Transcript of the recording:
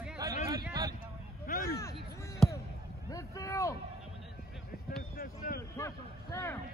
Midfield! Sam!